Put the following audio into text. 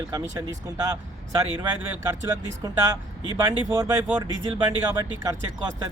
Commission తీసుకుంటా sir, 25,000 ఖర్చులకు తీసుకుంటా. ఈ బండి 4x4 diesel బండి కాబట్టి ఖర్చు ఎక్కువ వస్తుంది.